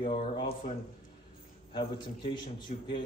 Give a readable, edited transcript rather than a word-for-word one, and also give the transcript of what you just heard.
Are often have a temptation to pay.